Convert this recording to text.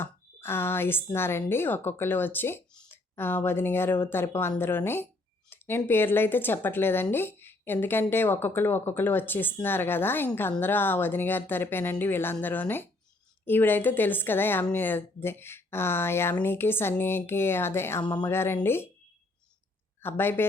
ఇస్తున్నారండి ఒక్కొక్కరు వచ్చి, వదిన గారు తరపు అందరూని. నేను పేర్లు అయితే చెప్పట్లేదండి, ఎందుకంటే ఒక్కొక్కరు ఒక్కొక్కరు వచ్చి ఇస్తున్నారు కదా, ఇంక అందరూ ఆ వదిన గారి తరపేనండి వీళ్ళందరూని. ఈవిడైతే తెలుసు కదా, యామినికి సన్నీకి అదే అమ్మమ్మ గారండి. అబ్బాయి పేరు.